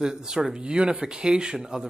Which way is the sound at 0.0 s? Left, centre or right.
Centre.